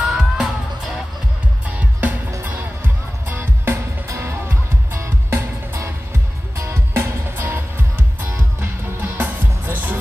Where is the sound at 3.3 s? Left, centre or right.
Right.